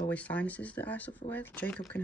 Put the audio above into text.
Always sinuses that I suffer with. Jacob can